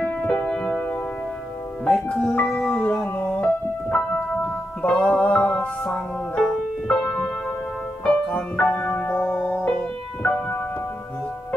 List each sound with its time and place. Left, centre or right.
0.4 s music: centre
1.9 s speech: centre
2.7 s music: centre